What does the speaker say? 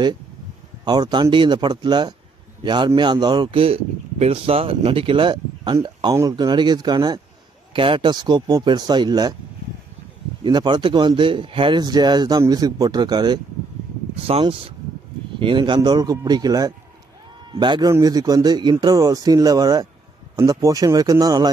அவரை தாண்டி இந்த படத்தில் யாருமே அந்த அளவுக்கு பெருசாக நடிக்கலை. அண்ட் அவங்களுக்கு நடிக்கிறதுக்கான கேரக்டர் ஸ்கோப்பும் பெருசாக இல்லை. இந்த படத்துக்கு வந்து ஹாரிஸ் ஜெயராஜ் தான் மியூசிக் போட்டிருக்காரு. சாங்ஸ் எனக்கு அந்த அளவுக்கு பிடிக்கல. பேக்ரவுண்ட் மியூசிக் வந்து இன்டர்வல் சீனில் வர அந்த போர்ஷன் வரைக்கும் தான் நல்லா.